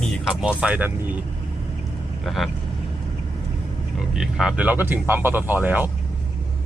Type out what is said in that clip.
มีขับมอไซค์ดันมี นะฮะ โอเคครับ เดี๋ยวเราก็ถึงปั๊มปตทแล้ว